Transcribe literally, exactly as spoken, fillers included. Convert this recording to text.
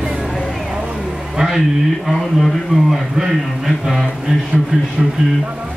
Báyìí, a ó lọ nínú àdúrà èèyàn mẹ́ta ní ṣókíṣókí.